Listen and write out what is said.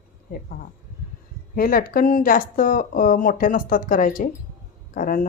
हे पहा, हे लटकन जास्त मोठे नसतात करायचे, कारण.